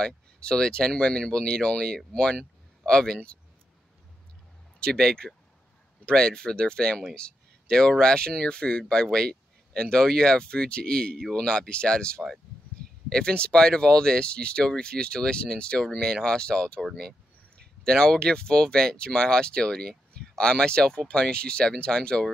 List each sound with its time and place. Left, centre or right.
0.0 s speech: centre
4.7 s speech: centre
7.2 s a sound: centre
8.0 s speech: centre
17.8 s speech: centre